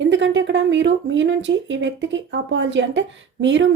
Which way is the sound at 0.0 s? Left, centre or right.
Right.